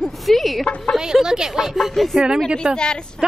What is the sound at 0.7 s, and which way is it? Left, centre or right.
Speech, left.